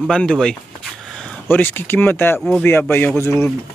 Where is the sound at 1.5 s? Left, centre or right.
Left.